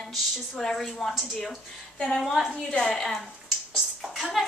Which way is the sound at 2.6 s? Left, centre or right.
Centre.